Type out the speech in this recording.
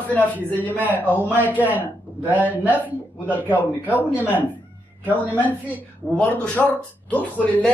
نفي زي ما أو ما كان، ده النفي وده الكون، كون منفي، كون منفي، وبرضه شرط تدخل.